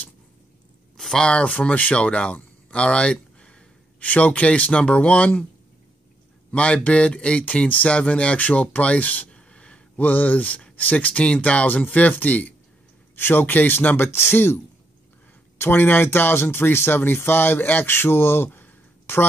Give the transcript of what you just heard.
Far from a showdown. All right. Showcase number one. My bid, 18,700. Actual price was 16,050. Showcase number two, 29,375. Actual price.